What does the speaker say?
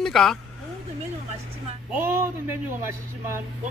입니까? 모든 메뉴가 맛있지만. 모든 메뉴가 맛있지만.